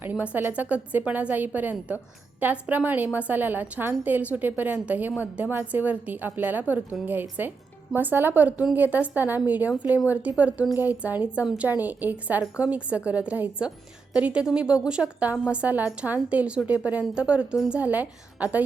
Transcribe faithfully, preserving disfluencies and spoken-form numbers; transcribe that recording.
आणि मसाल्याचा कच्चेपणा जाईपर्यंत, त्याचप्रमाणे मसाल्याला छान तेल सुटेपर्यंत हे मध्यम आचेवरती आपल्याला परतून घ्यायचं आहे. मसाला परतून घेत असताना मीडियम फ्लेमवरती परतून घ्यायचा आणि चमच्याने एकसारखं मिक्स करत राहायचं. तर इथे तुम्ही बघू शकता मसाला छान तेल सुटेपर्यंत परतून झालाय. आता.